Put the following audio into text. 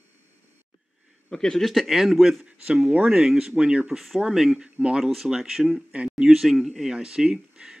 Okay, so just to end with some warnings when you're performing model selection and using AIC.